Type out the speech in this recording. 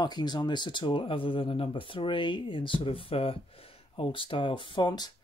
Markings on this at all other than a number 3 in sort of old style font.